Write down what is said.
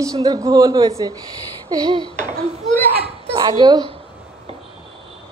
সুন্দর গোল হয়েছে। আগেও।